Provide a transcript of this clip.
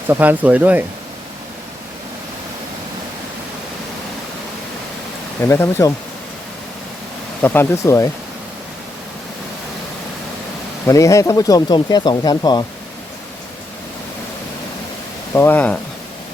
สะพานสวยด้วย เห็นไหมท่านผู้ชม สะพานที่สวย วันนี้ให้ท่านผู้ชมชมแค่สองชั้นพอ เพราะว่า